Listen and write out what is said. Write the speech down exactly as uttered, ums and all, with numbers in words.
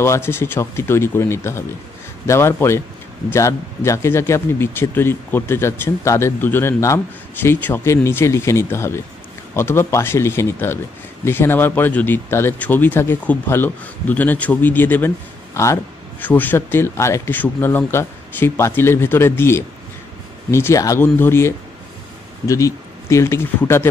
আছে সেই ছকটি তৈরি করে নিতে হবে। দেওয়ার পরে যার যাকে যাকে আপনি বিচ্ছেদ তৈরি করতে চাচ্ছেন তাদের দুজনের নাম সেই ছকের নিচে লিখে নিতে হবে অথবা পাশে লিখে নিতে হবে। লিখে নেওয়ার পরে যদি তাদের ছবি থাকে খুব ভালো, দুজনের ছবি দিয়ে দেবেন। আর সরষের তেল আর একটি শুকনো লঙ্কা সেই পাতিলের ভেতরে দিয়ে নিচে আগুন ধরিয়ে যদি তেলটিকে ফুটাতে।